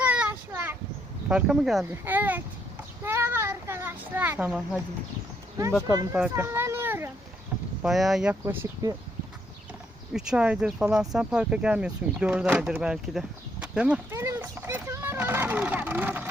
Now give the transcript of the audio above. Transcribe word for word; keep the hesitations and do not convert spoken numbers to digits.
Arkadaşlar. Parka mı geldin? Evet. Merhaba arkadaşlar. Tamam hadi. Bin bakalım parka. Sallanıyorum. Bayağı yaklaşık bir üç aydır falan sen parka gelmiyorsun. dört aydır belki de. Değil mi? Benim bisikletim var, ona bineceğim.